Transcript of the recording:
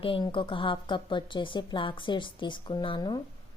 ఇంకొక half cup వచ్చేసి flax seeds తీసుకున్నాను.